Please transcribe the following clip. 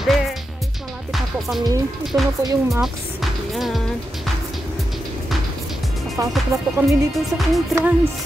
There. Guys, malapit na po kami. Ito na po yung Max. Ayan. Papasok na po kami dito sa entrance.